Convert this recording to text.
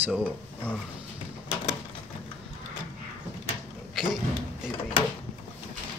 So, okay, here we go.